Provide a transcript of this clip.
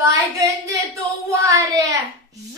S-ai gândit-o oare?